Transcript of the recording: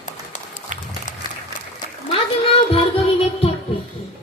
माझे नाव भार्गव विवेक ठाकूर.